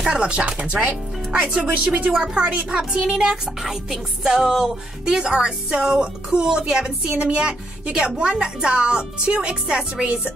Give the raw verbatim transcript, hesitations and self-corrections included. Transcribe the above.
Gotta love Shopkins, right? All right, so should we do our party Popteenie next? I think so. These are so cool if you haven't seen them yet. You get one doll, two accessories,